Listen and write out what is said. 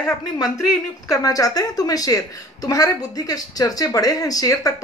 है, अपनी मंत्री नियुक्त करना चाहते हैं तुम्हें शेर। तुम्हारे बुद्धि के चर्चे बड़े हैं, शेर तक।